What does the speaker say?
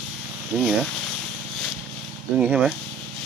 ดึงอย่างนี้นะ ดึงอย่างนี้ใช่ไหม